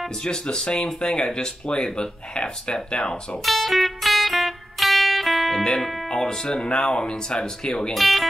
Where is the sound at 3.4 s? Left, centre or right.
Centre.